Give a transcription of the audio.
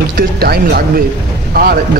বুঝতে টাইম লাগবে। আর।